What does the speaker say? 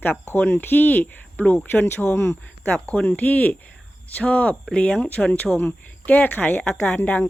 กับคนที่ปลูกชวนชม กับคนที่ ชอบเลี้ยงชวนชม แก้ไขอาการดัง